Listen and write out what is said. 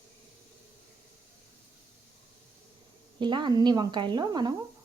ఇలా అన్ని వంకాయల్లో మనం